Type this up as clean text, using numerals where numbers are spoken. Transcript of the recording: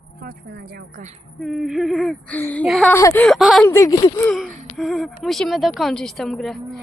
Chodźmy na działkę. Antyk. Musimy dokończyć tę grę.